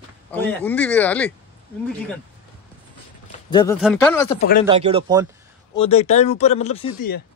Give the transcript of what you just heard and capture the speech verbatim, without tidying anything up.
उंदी वे हाली। उंदी की कन जब तो थन कान वास्ते पकड़े राखियोड़ो फोन ओ देख टाइम ऊपर मतलब सीधी है।